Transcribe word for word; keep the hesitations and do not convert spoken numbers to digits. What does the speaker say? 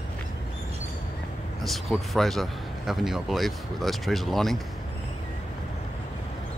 That's called Fraser Avenue, I believe, where those trees are lining.